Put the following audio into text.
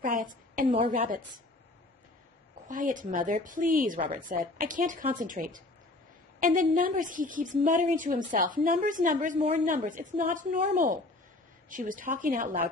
Riots, and more rabbits. Quiet, Mother, please, Robert said. I can't concentrate. And the numbers he keeps muttering to himself. Numbers, numbers, more numbers. It's not normal. She was talking out loud.